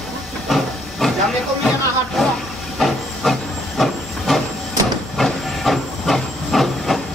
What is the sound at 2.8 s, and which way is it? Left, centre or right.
Hiss, centre.